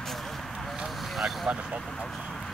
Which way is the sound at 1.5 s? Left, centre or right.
Right.